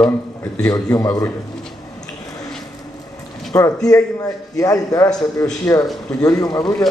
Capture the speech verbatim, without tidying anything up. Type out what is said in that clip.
Γεωργίου Μαυρούλια. Τώρα, τι έγινε η άλλη τεράστια περιουσία του Γεωργίου Μαυρούλια;